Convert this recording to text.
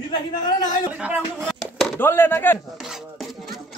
डल्ले ना के।